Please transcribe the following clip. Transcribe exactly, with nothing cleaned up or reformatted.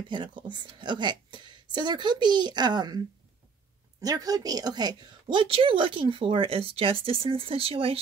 Pentacles. Okay, so there could be, um, there could be, okay, what you're looking for is justice in the situation.